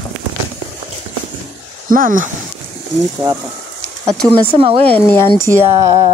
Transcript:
Mama, Niko hapa. Ati umesema we ni anti ya.